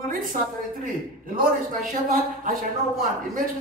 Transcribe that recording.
We read Psalm 33. The Lord is my shepherd, I shall not want. He makes me